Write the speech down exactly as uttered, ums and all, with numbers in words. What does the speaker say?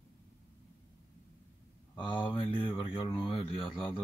Já, mér líður bara ekki alveg nógu vel. Ég ætla aldrei.